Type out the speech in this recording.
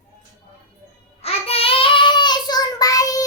अरे सोनबाई.